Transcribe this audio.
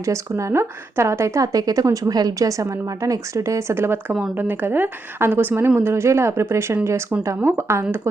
చేసుకున్నాను. తర్వాత అయితే అత్తయ్యకైతే కొంచెం హెల్ప్ చేసామన్నమాట. నెక్స్ట్ డే సద్దుల బతుకమ్మ ఉంటుంది కదా, అందుకోసమని ముందు రోజే ఇలా ప్రిపరేషన్ చేసుకుంటాము.